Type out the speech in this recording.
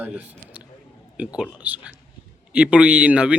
ఇప్పుడు ఈ నవీన్.